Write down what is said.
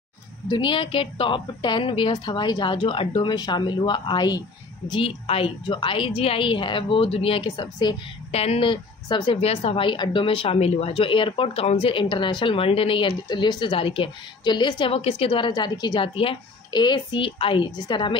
दुनिया के टॉप 10 व्यस्त हवाई जहाज़ों अड्डों में शामिल हुआ IGI। जो IGI है वो दुनिया के सबसे 10 सबसे व्यस्त हवाई अड्डों में शामिल हुआ। जो airport council international world ने यह लिस्ट जारी की है। जो लिस्ट है वो किसके द्वारा जारी की जाती है? ACI, जिसका नाम है।